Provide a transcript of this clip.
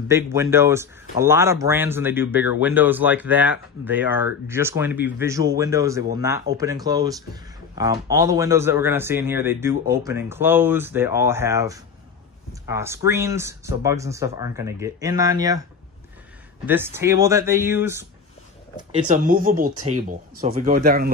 Big windows. A lot of brands, when they do bigger windows like that, they are just going to be visual windows. They will not open and close. All the windows that we're going to see in here, they do open and close. They all have screens, so bugs and stuff aren't going to get in on you. This table that they use, it's a movable table. So if we go down and